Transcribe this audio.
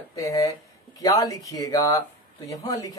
सकते हैं। क्या लिखिएगा, तो यहाँ लिखा।